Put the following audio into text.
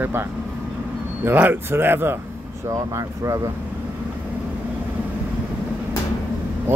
Go back. You're out forever. So I'm out forever.